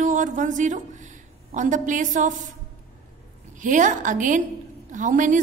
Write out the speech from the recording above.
or 1 0. On the place of here again, how many